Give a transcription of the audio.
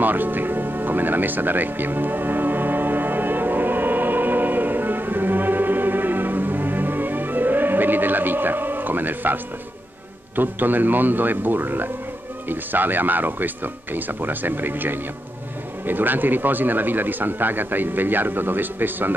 Morte, come nella messa da Requiem. Quelli della vita, come nel Falstaff. Tutto nel mondo è burla, il sale amaro questo che insapora sempre il genio. E durante i riposi nella villa di Sant'Agata, il vegliardo dove spesso andava.